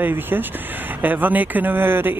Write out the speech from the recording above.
Eventjes. Wanneer kunnen we de